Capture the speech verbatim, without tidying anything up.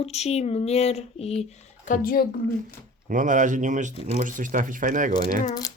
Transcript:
Uci, Munier i Kadioglu. No na razie nie możesz, nie możesz coś trafić fajnego, nie? No.